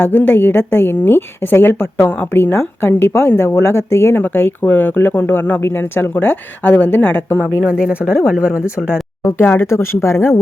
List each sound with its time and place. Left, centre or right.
0.0 s speech: left
4.2 s speech: left
7.7 s speech: centre
9.4 s speech: left
9.6 s speech: left